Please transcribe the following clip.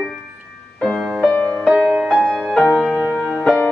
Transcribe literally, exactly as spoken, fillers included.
(no speech)